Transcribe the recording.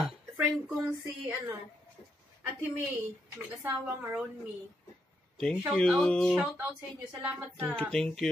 Friend kong si, ano, Ate May, mag-asawang Ron Me. Shout Thank you. out sa inyo. Salamat sa Thank you, thank you.